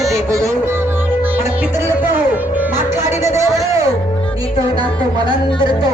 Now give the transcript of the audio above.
దేవుడు, మన పితరులతో మాట్లాడిన దేవుడు నీతో నాతో మనందరితో.